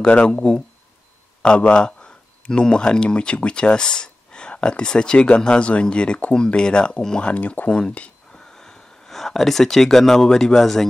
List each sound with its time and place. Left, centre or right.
0.0 s speech: left
7.2 s speech: left
8.5 s speech: centre